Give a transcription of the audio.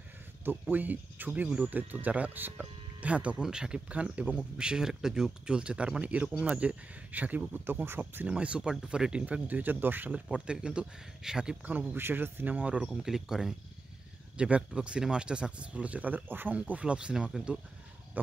তো ওই ছবিগুলোতে তো যারা, হ্যাঁ, তখন শাকিব খান এবং অপু বিশ্বাসের একটা যুগ চলছে, তার মানে এরকম না যে শাকিব অপুর তখন সব সিনেমায় super duper hit. In fact 2010 সালের পর থেকে কিন্তু শাকিব খান অপু বিশ্বাসের সিনেমা আর ওরকম ক্লিক করেনি যে back to back cinema আসছে, সাকসেসফুল হচ্ছে। তাদের অসংখ্য ফ্লপ সিনেমা কিন্তু।